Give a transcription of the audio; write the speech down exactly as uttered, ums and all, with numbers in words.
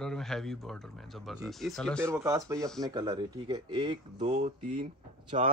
में heavy border में जबरदस्त। इसके फिर वकास भाई अपने कलर है, ठीक है, एक दो तीन चार।